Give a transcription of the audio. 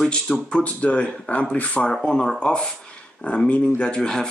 Switch to put the amplifier on or off, meaning that you have